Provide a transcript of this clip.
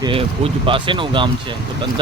કે ભુજ પાસેનું ગામ છે. તો.